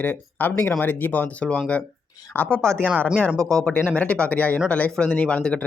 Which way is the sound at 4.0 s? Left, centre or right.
Left.